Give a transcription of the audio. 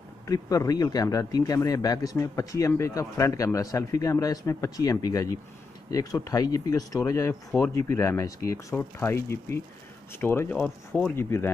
Triple real camera, तीन कैमरे हैं बैक इसमें, 25 MP का front camera, selfie camera इसमें 25 MP का जी। 128 GB का स्टोरेज है, 4 GB RAM है इसकी, 128 GB storage और 4 GB RAM.